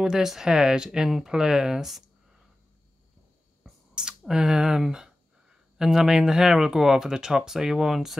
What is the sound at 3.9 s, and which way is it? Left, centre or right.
Speech, centre.